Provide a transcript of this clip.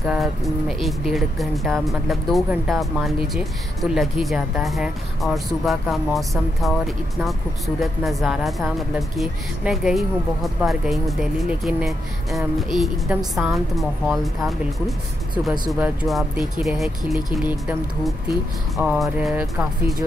का 1-1.5 घंटा, मतलब 2 घंटा आप मान लीजिए तो लग ही जाता है। और सुबह का मौसम था और इतना खूबसूरत नज़ारा था, मतलब कि मैं गई हूँ, बहुत बार गई हूँ दिल्ली, लेकिन एकदम शांत माहौल था बिल्कुल। सुबह सुबह जो आप देख ही रहे, खिली खिली एकदम धूप थी और काफ़ी जो।